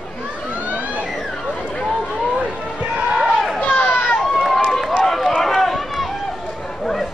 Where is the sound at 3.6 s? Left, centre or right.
Left.